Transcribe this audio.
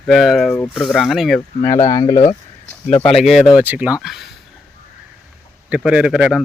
விட்டுருக்குறாங்க. நீங்கள் மேலே ஆங்கிலோ இல்லை பலகையோ ஏதோ வச்சுக்கலாம். டிப்பர் இருக்கிற இடம்.